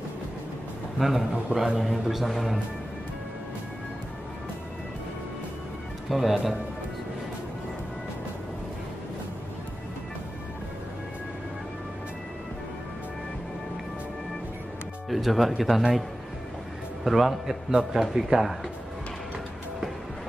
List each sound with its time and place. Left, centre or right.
0.9 s a man's voice: centre
6.0 s speech: centre
15.0 s speech: centre
17.0 s speech: centre
17.6 s speech: centre